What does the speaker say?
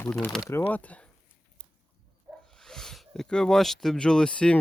Будемо закривати. Як ви бачите, бджолосім'ї.